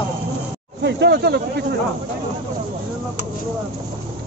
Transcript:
চলো চলো, পিছনে।